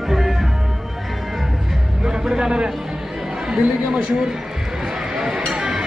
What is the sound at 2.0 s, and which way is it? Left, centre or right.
Music, centre.